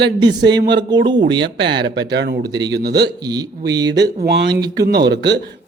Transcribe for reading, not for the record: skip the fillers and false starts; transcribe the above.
Design വർക്കോട് കൂടിയ പാരപ്പറ്റാണ് കൊടുത്തിരിക്കുന്നത്. ഈ വീട് വാങ്ങിക്കുന്നവർക്ക്